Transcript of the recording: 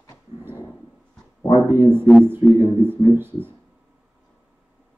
Why B and C is three identity matrices?